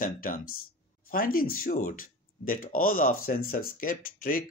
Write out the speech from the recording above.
Symptoms. Findings showed that all of sensors kept track.